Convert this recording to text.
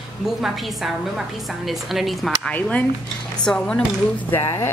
Move my peace sign. Remember, my peace sign is underneath my island. So I want to move that.